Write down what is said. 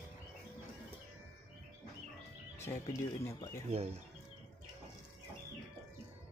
Saya video ini ya Pak ya. Iya, iya.